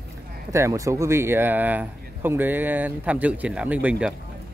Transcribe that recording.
Có thể một số quý vị không đến tham dự triển lãm Ninh Bình được.